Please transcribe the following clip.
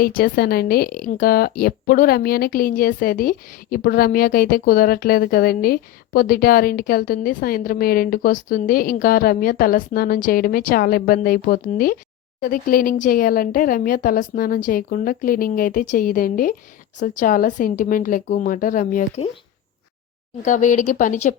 ఇచ్చేసానండి. ఇంకా ఎప్పుడు రమ్యనే క్లీన్ చేసేది. ఇప్పుడు రమ్యకైతే కుదరట్లేదు కదండి. పొద్దుట 6ంటికి వెళ్తుంది, సాయంత్రం 7ంటికి వస్తుంది. ఇంకా రమ్య తలస్నానం చేయడమే చాలా ఇబ్బంది అయిపోతుంది. అది క్లీనింగ్ చేయాలంటే రమ్య తలస్నానం చేయకుండా క్లీనింగ్ అయితే చేయదండి. అసలు చాలా సెంటిమెంట్లు ఎక్కువ మాట రమ్యకి. ఇంకా వీడికి పని.